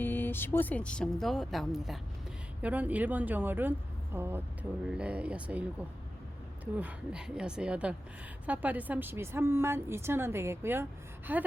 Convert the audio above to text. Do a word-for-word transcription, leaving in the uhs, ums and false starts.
십오 센티미터 정도 나옵니다. 요런 일본 종월은 어, 둘, 넷, 여섯, 일곱, 둘, 넷, 여섯, 여덟, 사팔이 삼십이, 삼만 이천 원 되겠고요. 하단